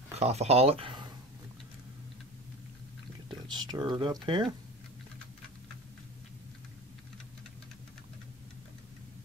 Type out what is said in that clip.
Coffeeholic. Get that stirred up here.